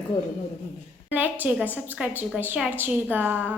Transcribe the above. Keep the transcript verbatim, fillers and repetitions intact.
Like ചെയ്യുക, subscribe ചെയ്യുക, share ചെയ്യുക.